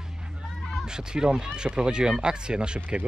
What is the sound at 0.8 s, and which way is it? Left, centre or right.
Speech, centre.